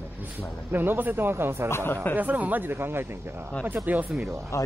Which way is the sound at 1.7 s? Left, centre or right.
Left.